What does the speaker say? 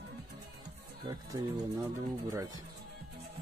Как-то его надо убрать.